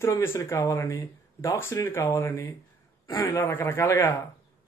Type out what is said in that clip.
Azithromycin కావాలని, డాక్సిలిన్ కావాలని ఇలా రకరకాలుగా.